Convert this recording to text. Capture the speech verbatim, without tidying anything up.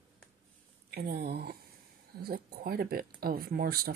I know there's like quite a bit of more stuff.